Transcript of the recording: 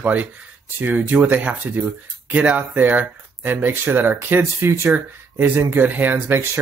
Everybody to do what they have to do. Get out there and make sure that our kids' future is in good hands. Make sure.